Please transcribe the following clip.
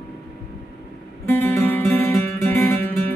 (no speech)